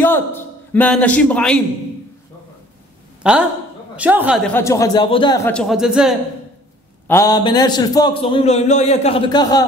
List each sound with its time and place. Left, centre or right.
0.0 s a man's voice: centre
3.2 s a sound: centre
3.9 s a man's voice: centre
4.6 s a man's voice: centre
7.1 s a man's voice: centre